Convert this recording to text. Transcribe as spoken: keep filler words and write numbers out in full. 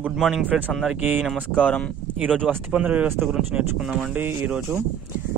Good morning friends, అందరికీ నమస్కారం. ఈరోజు అస్థిపంజర వ్యవస్థ గురించి నేర్చుకుందామండి. ఈరోజు.